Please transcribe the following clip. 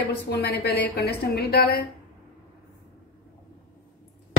Table spoon मैंने पहले condensed milk डाला है।